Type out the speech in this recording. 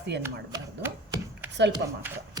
ಏನು ಮಾಡಬಾರ್ದು, ಸ್ವಲ್ಪ ಮಾತ್ರ.